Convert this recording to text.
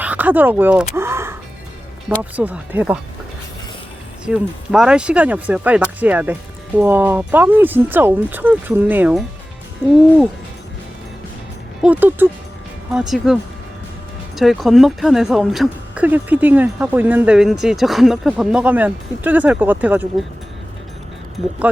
하더라고요. 맙소사 대박. 지금 말할 시간이 없어요. 빨리 낚시해야 돼. 와, 빵이 진짜 엄청 좋네요. 오, 또 툭. 아, 지금 저희 건너편에서 엄청 크게 피딩을 하고 있는데 왠지 저 건너편 건너가면 이쪽에서 할 것 같아가지고 못.